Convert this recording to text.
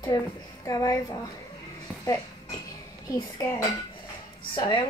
To go over, but he's scared. So I'm